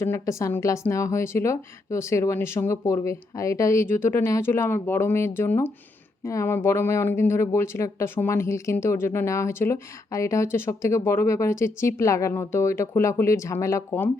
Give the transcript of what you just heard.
জন্য একটা সানগ্লাস নেওয়া হয়েছিল, তো শেরওয়ানির সঙ্গে পরবে। আর এই জুতোটা নেওয়া হয়েছিল আমার বড় মেয়ের জন্য। আমার বড় মেয়ে অনেকদিন ধরে বলছিল একটা সমান হিল কিনতে, ওর জন্য নেওয়া হয়েছিল। আর এটা হচ্ছে সবথেকে বড় ব্যাপার হচ্ছে চিপ লাগানো, তো এটা খোলাখুলির ঝামেলা কম।